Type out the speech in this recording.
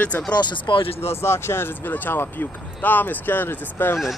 Proszę spojrzeć, za księżyc wyleciała piłka. Tam jest księżyc, jest pełny.